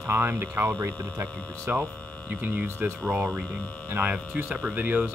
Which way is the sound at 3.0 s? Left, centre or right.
Right.